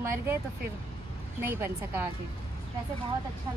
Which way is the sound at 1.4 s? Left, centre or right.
Centre.